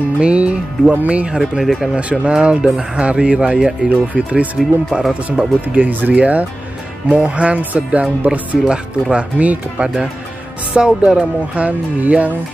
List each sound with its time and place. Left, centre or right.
0.2 s speech: centre
1.6 s speech: centre
2.0 s speech: right
5.0 s speech: centre
5.7 s speech: right